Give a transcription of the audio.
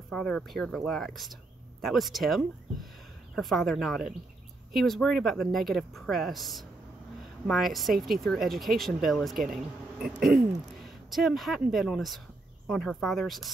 Her father appeared relaxed. That was Tim? Her father nodded. He was worried about the negative press my Safety Through Education bill is getting. Tim hadn't been on her father's